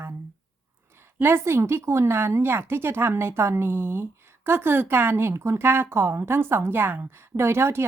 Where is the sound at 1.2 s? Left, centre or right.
Right.